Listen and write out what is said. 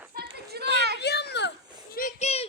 Niye biliyor musun? Çünkü.